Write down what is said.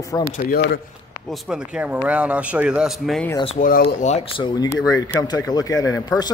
From Toyota. We'll spin the camera around. I'll show you that's me. That's what I look like. So when you get ready to come take a look at it in person.